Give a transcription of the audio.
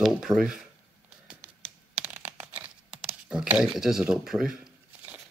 Adult proof. Okay, it is adult proof.